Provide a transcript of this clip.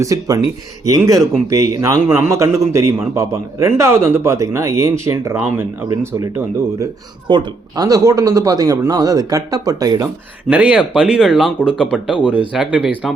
Visit பண்ணி எங்கே இருக்கும் பேய், நாங்கள் நம்ம கண்ணுக்கும் தெரியுமான்னு பார்ப்பாங்க. ரெண்டாவது வந்து பார்த்தீங்கன்னா ஏன்ஷியன்ட் ராமன் அப்படின்னு சொல்லிட்டு வந்து ஒரு ஹோட்டல். அந்த ஹோட்டல் வந்து பார்த்தீங்க அப்படின்னா வந்து அது கட்டப்பட்ட இடம், நிறைய பலிகள்லாம் கொடுக்கப்பட்ட ஒரு சாக்ரிஃபைஸ்லாம்.